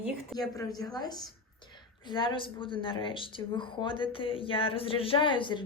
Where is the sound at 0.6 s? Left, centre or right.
Centre.